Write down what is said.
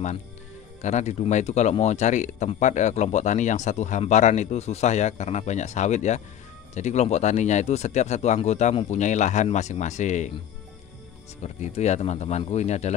Karena di Dumai itu kalau mau cari tempat kelompok tani yang satu hamparan itu susah ya, karena banyak sawit ya. Jadi kelompok taninya itu setiap satu anggota mempunyai lahan masing-masing. Seperti itu ya teman-temanku. Ini adalah